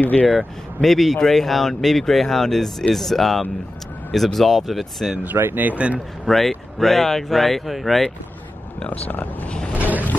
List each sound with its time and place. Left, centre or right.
0.0 s speech: left
0.8 s speech: centre
5.2 s speech: right
5.8 s speech: right
6.2 s speech: centre
9.1 s speech: left
9.8 s vehicle: right